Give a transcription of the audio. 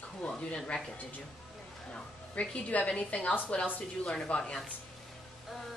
Cool. You didn't wreck it, did you? No. Ricky, do you have anything else? What else did you learn about ants?